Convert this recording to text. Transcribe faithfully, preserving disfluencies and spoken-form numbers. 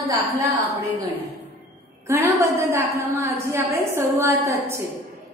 દાખલા આપણે ગણ્યા. ઘણા બધા દાખલામાં હજી આપણે શરૂઆત જ છે.